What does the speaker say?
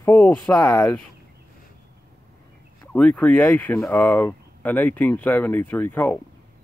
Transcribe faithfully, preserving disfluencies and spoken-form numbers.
Full-size recreation of an eighteen seventy-three Colt.